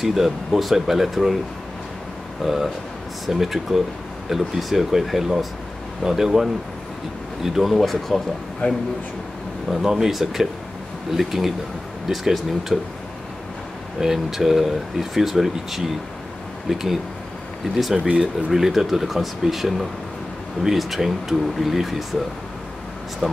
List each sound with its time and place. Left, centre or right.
0.0 s speech: centre
2.4 s speech: centre
8.6 s a man's voice: left
9.8 s speech: centre
14.0 s speech: centre
18.0 s speech: right
18.5 s speech: centre
23.2 s speech: centre